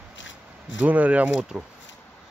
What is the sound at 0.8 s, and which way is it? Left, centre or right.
Speech, right.